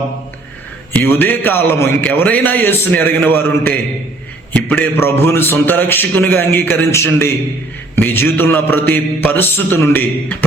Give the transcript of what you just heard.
ఈ ఉదయకాలము ఇంకెవరైనా యేసుని ఎరగిన వారుంటే ఇప్పుడే ప్రభువుని సొంత రక్షకునిగా అంగీకరించండి. మీ జీవితంలో ప్రతి పరిస్థితి నుండి.